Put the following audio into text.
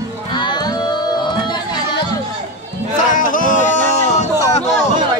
Sahur, sahur.